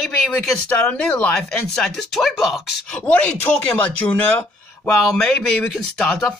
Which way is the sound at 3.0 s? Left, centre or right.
Left.